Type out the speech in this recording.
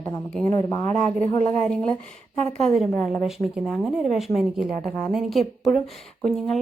നമുക്കിങ്ങനെ ഒരുപാട് ആഗ്രഹമുള്ള കാര്യങ്ങൾ നടക്കാതെ വരുമ്പോഴാണല്ലോ വിഷമിക്കുന്നത്. അങ്ങനെ ഒരു വിഷമം എനിക്കില്ല കേട്ടോ. കാരണം എനിക്ക് എപ്പോഴും കുഞ്ഞുങ്ങളുടെ.